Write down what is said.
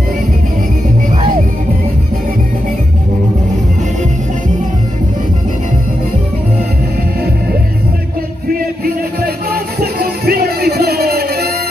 No se confíe, jinete, no se confíe, mijo.